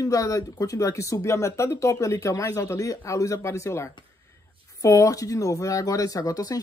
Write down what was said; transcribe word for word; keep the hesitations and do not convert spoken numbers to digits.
Continuidade, que subiu a metade do top ali, que é o mais alto ali, a luz apareceu lá. Forte de novo. Agora, isso, agora eu tô sem.